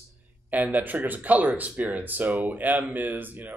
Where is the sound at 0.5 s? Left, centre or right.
Right.